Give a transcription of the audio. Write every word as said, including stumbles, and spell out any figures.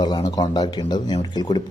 നമ്പറിലാണ് contact ചെയ്യേണ്ടത്. ഞാൻ ഒരിക്കൽ കൂടി.